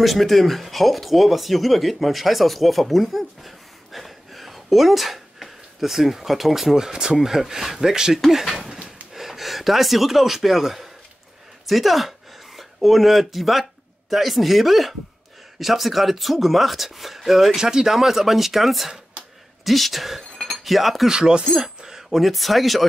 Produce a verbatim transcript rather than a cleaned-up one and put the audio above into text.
Mit dem Hauptrohr, was hier rüber geht, meinem Scheißhausrohr verbunden. Und das sind Kartons nur zum Wegschicken. Da ist die Rücklaufsperre. Seht ihr? Und äh, die war, da ist ein Hebel. Ich habe sie gerade zugemacht. Äh, ich hatte die damals aber nicht ganz dicht hier abgeschlossen. Und jetzt zeige ich euch.